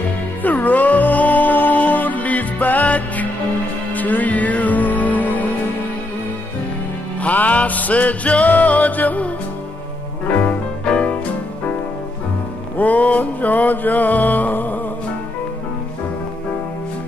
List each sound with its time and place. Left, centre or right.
0.4 s music: left
7.2 s music: left
12.7 s music: left